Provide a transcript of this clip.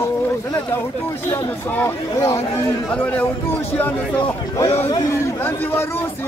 Seneta utushia nuso. Alole utushia nuso. Lanzi warusi.